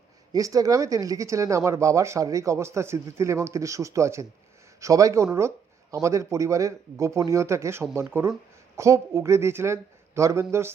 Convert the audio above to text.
ইনস্টাগ্রামে তিনি লিখেছিলেন, আমার বাবার শারীরিক অবস্থা স্থিতিশীল এবং তিনি সুস্থ আছেন। সবাইকে অনুরোধ, আমাদের পরিবারের গোপনীয়তাকে সম্মান করুন। ক্ষোভ উগরে দিয়েছিলেন ধর্মেন্দ্র।